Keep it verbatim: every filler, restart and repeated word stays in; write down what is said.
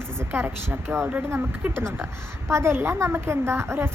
കറക്ഷനൊക്കെ already നമുക്ക് കിട്ടുന്നുണ്ട്. അപ്പോൾ അതെല്ലാം നമുക്ക് എന്താ ഒരു.